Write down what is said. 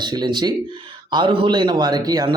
పరిశీలించి అర్హులైన వారికి అన్న.